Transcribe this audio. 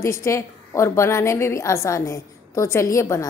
स्वादिष्ट है और बनाने में भी आसान है। तो चलिए बना।